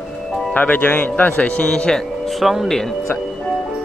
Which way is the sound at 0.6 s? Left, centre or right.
Left.